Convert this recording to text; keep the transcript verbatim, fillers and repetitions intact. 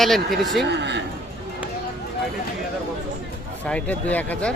Finishing সাইডে দুই এক হাজার।